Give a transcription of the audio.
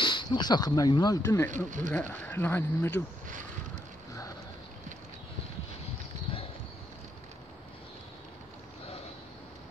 Looks like a main road, doesn't it? With that line in the middle.